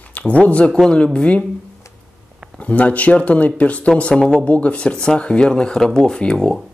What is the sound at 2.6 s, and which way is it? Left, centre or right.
Speech, left.